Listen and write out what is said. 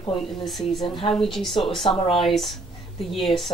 Point in the season, how would you sort of summarise the year so